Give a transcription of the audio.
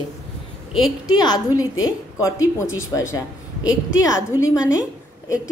একটি আধুলিতে কটি 25 পয়সা। একটি আধুলি মানে একটি।